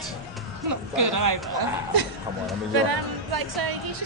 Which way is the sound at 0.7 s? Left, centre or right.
Right.